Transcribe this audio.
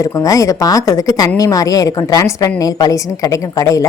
இருக்குங்க. இதை பார்க்கறதுக்கு தண்ணி மாதிரியே இருக்கும். டிரான்ஸ்பரண்ட் நெயில் பாலிஷ்னு கிடைக்கும் கடையில்.